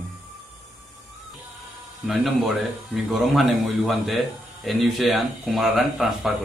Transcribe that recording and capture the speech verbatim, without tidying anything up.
নয় নম্বরে মি গরম হানে মইলু হানতে এ নিউজ এহান কুমারারাং ট্রান্সফার।